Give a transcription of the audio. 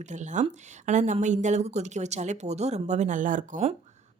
விட்டுறலாம். ஆனால் நம்ம இந்த அளவுக்கு கொதிக்க வச்சாலே போதும், ரொம்பவே நல்லாயிருக்கும்.